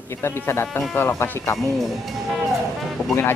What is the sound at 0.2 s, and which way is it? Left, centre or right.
Speech, left.